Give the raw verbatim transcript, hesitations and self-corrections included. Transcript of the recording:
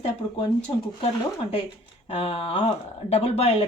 అప్పుడు కొంచెం కుక్కర్లో అంటే డబుల్ బాయిల్.